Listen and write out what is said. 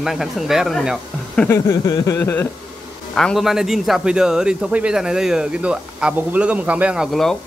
ओंखायनो सोंबाय आरो नोंनियाव। आंबो माने दिनैसो हाबफैदो, ओरैनोथ' फैबाय थानाय जायो, खिन्थु आब'खौबो लोगो मोनखांबाय आं आगोलाव।